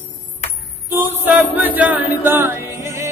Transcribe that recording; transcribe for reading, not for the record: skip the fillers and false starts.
तू सब जानदा।